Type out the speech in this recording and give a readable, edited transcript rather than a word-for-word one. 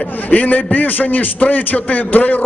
І не більше ніж 3-4